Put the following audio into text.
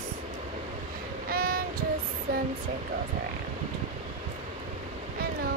And just some circles around. I know.